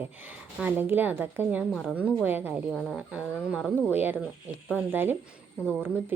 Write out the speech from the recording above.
അല്ലെങ്കിൽ അതൊക്കെ ഞാൻ മറന്നുപോയ കാര്യമാണ്, അതങ്ങ് മറന്നു പോയായിരുന്നു. ഇപ്പോൾ എന്തായാലും അത്.